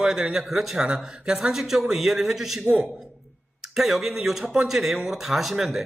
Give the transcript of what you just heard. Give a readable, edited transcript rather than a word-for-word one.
되느냐? 그렇지 않아. 그냥 상식적으로 이해를 해주시고 그냥 여기 있는 요 첫 번째 내용으로 다 하시면 돼.